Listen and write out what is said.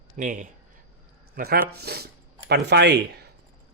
นี่ นะครับ ปั่นไฟ